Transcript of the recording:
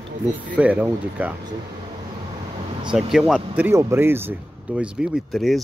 No feirão de carros, hein? Isso aqui é uma Trailblazer 2013.